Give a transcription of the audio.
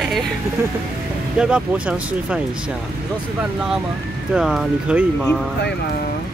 要不要博翔示范一下？你说示范拉吗？对啊，你可以吗？可以吗？